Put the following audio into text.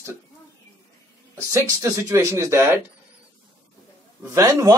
Sixth situation is that when one